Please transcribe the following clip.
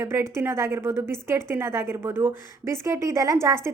Bread ತಿನ್ನೋದಾಗಿರ್ಬೋದು, biscuit ತಿನ್ನೋದಾಗಿರ್ಬೋದು, biscuit ಇದೆಲ್ಲ ಜಾಸ್ತಿ.